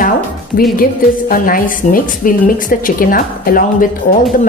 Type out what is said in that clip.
Now we'll give this a nice mix. We'll mix the chicken up along with all the